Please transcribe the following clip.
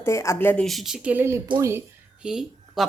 ते आदल्या दिवशीची केलेली पोळी ही.